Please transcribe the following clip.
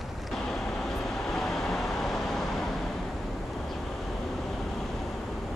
(no speech)